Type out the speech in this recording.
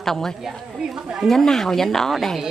Tùng ơi, nhánh nào nhánh đó đẹp.